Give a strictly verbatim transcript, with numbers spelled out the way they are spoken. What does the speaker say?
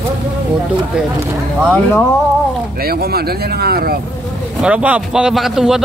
Untuk Teddy. Halo. Lah yang komandannya nang ngarep. Ora apa-apa, Pak Ketua.